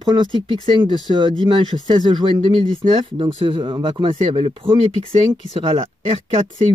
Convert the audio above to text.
Pronostic Pick 5 de ce dimanche 16 juin 2019. Donc on va commencer avec le premier Pick 5 qui sera la R4C8.